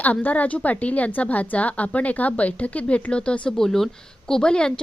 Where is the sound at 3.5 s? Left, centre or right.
Centre.